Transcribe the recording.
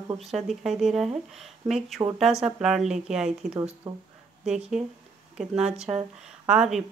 खूबसूरत दिखाई दे रहा है। मैं एक छोटा सा प्लांट लेके आई थी दोस्तों, देखिए कितना अच्छा।